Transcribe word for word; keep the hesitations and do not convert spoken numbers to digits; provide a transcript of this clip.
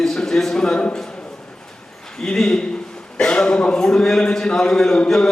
Register చేసుకున్నారు. ఇది దాదాపు ఒక మూడు వేల నుంచి నాలుగు వేల ఉద్యోగాలు.